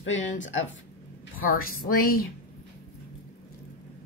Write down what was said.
Spoons of parsley.